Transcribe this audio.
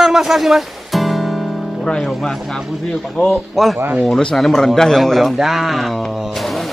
Mas, nasi, Mas. Ora yo, Mas, ngapusi Pak. Walah, ngono senengane merendah ya, ya. Merendah. Oh.